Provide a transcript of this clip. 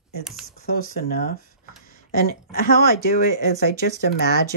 It's close enough. And how I do it is I just imagine.